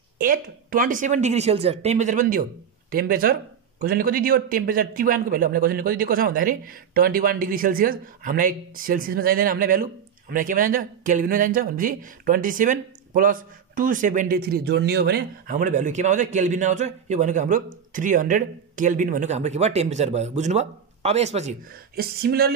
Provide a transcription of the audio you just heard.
At 27 degree Celsius temperature पनि दियो। Temperature क्वेसनले कति दियो? टेम्परेचर T1को भ्यालु हामीलाई क्वेसनले कति दिएको छ भन्दाखेरि 21 डिग्री सेल्सियस। हामीलाई सेल्सियसमा चाहिँदैन, हामीलाई भ्यालु हामीलाई केमा चाहिन्छ? केल्भिनमा चाहिन्छ। भनेपछि 27 प्लस 273 जोड्ने हो भने हाम्रो भ्यालु केमा आउँछ? केल्भिनमा आउँछ। यो भनेको हाम्रो 300 केल्भिन भनेको हाम्रो के भयो? टेम्परेचर भयो। बुझ्नुभयो? अब यसपछि सिमिलरली।